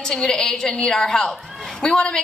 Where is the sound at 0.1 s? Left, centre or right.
Centre.